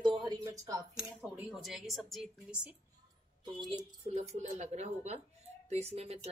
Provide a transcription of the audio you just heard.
दो हरी मिर्च काफ़ी है, थोड़ी हो जाएगी सब्जी इतनी सी। तो ये फूला फूला लग रहा होगा। तो इसमें मैं